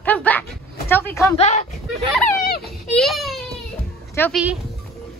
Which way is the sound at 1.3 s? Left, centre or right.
Left.